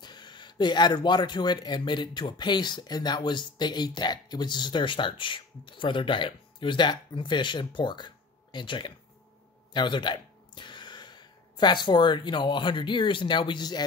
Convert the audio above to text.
They added water to it and made it into a paste, and they ate that. It was just their starch for their diet. It was that and fish and pork and chicken. That was their diet. Fast forward, 100 years, and now we just add